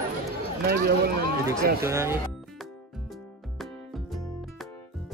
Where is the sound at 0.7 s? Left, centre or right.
Right.